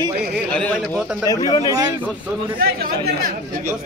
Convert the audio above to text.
Everyone ready?